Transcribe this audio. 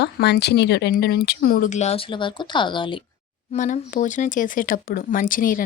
మంచినీరు 2 నుంచి 3 గ్లాసుల వరకు తాగాలి. మనం భోజనం చేసేటప్పుడు మంచినీరు.